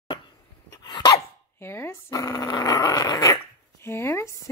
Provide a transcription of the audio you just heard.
Harrison. Harrison.